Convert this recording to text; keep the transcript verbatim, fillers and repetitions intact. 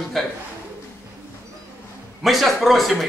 Ждали. Мы сейчас просим их.